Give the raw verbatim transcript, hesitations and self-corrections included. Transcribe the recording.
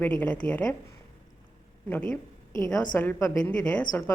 ಗೆಳತಿಯರೇ. ನೋಡಿ, ಈಗ ಸ್ವಲ್ಪ ಬೆಂದಿದೆ, ಸ್ವಲ್ಪ.